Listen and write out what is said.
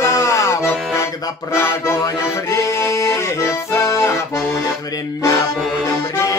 Вот когда прогоним фрица, будет время, будем.